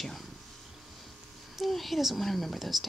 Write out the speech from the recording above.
You. He doesn't want to remember those days.